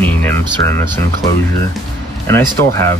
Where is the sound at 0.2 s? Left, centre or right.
Centre.